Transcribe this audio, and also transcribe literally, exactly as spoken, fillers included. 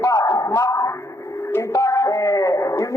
Is marked. In fact, uh, you.